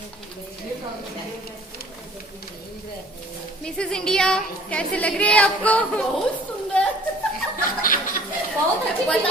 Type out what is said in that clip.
Mrs India कैसे लग रहे हैं आपको? बहुत सुंदर, बहुत अच्छी।